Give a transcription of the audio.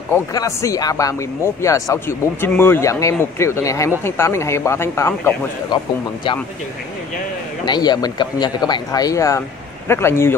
Con Galaxy A31 giá là 6 triệu 490, giảm ngay 1 triệu từ ngày 21 tháng 8 đến ngày 23 tháng 8, cộng hỗ trợ góp 0%. Nãy giờ mình cập nhật thì các bạn thấy rất là nhiều.